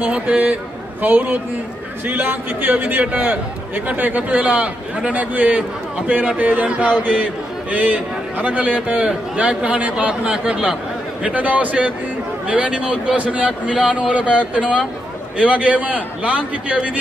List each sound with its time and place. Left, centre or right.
0.0 s a man's voice: right